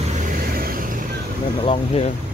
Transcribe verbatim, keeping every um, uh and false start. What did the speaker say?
And then along here.